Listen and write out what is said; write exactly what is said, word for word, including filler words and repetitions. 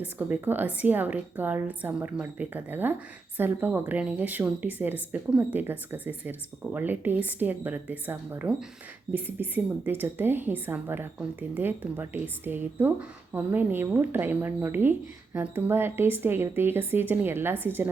ಸೇರಿಸ್ಕೋಬೇಕು. ಹಸಿ ಅವರೆಕಾಳು ಸಾಂಬಾರು ಮಾಡಬೇಕಾದಾಗ ಸ್ವಲ್ಪ ಒಗ್ಗರಣೆಗೆ ಶುಂಠಿ ಸೇರಿಸ್ಬೇಕು ಮತ್ತು ಗಸಗಸೆ ಸೇರಿಸ್ಬೇಕು. ಒಳ್ಳೆ ಟೇಸ್ಟಿಯಾಗಿ ಬರುತ್ತೆ ಸಾಂಬಾರು. ಬಿಸಿ ಬಿಸಿ ಮುದ್ದೆ ಜೊತೆ ಈ ಸಾಂಬಾರು ಹಾಕ್ಕೊಂಡು ತಿಂದೆ, ತುಂಬ ಟೇಸ್ಟಿಯಾಗಿತ್ತು. ಒಮ್ಮೆ ನೀವು ಟ್ರೈ ಮಾಡಿ ನೋಡಿ, ತುಂಬ ಟೇಸ್ಟಿಯಾಗಿರುತ್ತೆ. ಈಗ ಸೀಸನ್ ಎಲ್ಲ ಸೀಸನ್.